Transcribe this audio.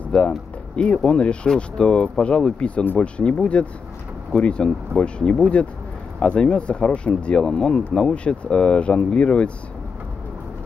Да. И он решил, что, пожалуй, пить он больше не будет, курить он больше не будет, а займется хорошим делом. Он научит жонглировать.